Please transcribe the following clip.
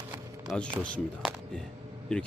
아주 좋습니다. 예. 이렇게.